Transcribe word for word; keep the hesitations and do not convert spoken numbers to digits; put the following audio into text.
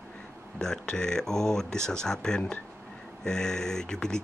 that, uh, oh, this has happened, uh, Jubilee.